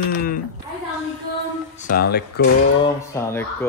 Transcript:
Assalamualaikum. Assalamualaikum.